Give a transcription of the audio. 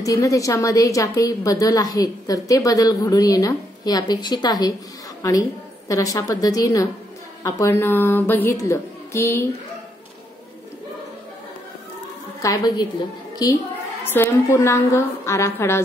पद्धतीनं त्याच्यामध्ये ज्या काही बदल आहेत तर ते बदल घडून येणं हे अपेक्षित आहे. आणि तर अशा पद्धतीनं आपण बघितलं की काय बघितलं की स्वयंपूर्णांग आराखडा.